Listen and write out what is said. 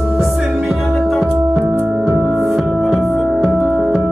Send me a letter. Full up of the fuck.